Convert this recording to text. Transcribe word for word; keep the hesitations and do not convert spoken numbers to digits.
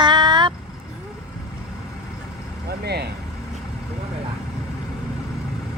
บ ว่าแม่ ว่าแม่ล่ะ